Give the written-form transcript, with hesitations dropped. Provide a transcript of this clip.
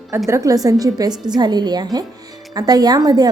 अद्रक लसूणची पेस्ट झालेली आहे. आता यामध्ये